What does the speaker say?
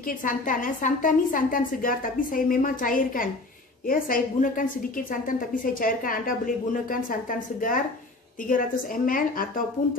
Sedikit santan ya. Santan ni santan segar, tapi saya memang cairkan. Ya, saya gunakan sedikit santan tapi saya cairkan. Anda boleh gunakan santan segar 300 ml ataupun.